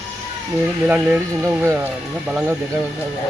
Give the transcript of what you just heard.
మీలాంటి లేడీస్ ఇంకా ఇంకా బలంగా దగ్గర.